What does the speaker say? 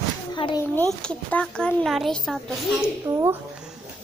Hari ini kita akan nari satu-satu.